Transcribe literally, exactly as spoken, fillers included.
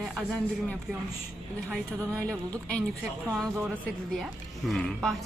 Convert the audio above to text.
Aden dürüm yapıyormuş. Bir de haritadan öyle bulduk. En yüksek puanı da orasıydı diye. Bahçe.